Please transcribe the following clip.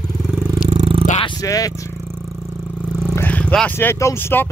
That's it. That's it. Don't stop.